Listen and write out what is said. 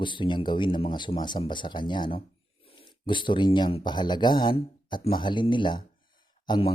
Gusto niyang gawin ng mga sumasamba sa kanya, no? Gusto rin niyang pahalagahan at mahalin nila ang mga